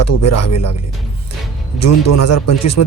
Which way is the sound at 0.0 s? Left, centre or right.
Left.